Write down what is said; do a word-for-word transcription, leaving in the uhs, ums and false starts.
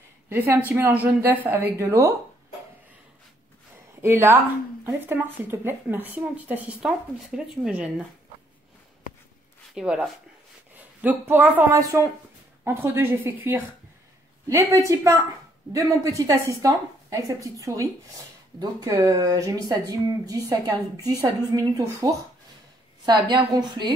J'ai fait un petit mélange jaune d'œuf avec de l'eau. Et là, enlève ta main s'il te plaît. Merci mon petit assistant, parce que là tu me gênes. Et voilà. Donc pour information, entre deux, j'ai fait cuire les petits pains de mon petit assistant avec sa petite souris. Donc euh, j'ai mis ça dix, dix à quinze, dix à douze minutes au four. Ça a bien gonflé.